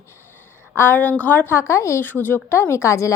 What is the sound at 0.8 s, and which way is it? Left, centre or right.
Speech, left.